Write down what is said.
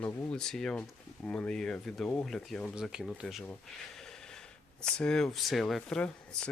На вулиці. У мене є відеоогляд, я вам закину теж його. Це все електро. Це